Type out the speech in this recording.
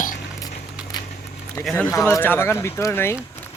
এখানে তোমাদের চা বাগান ভিতরে নাই।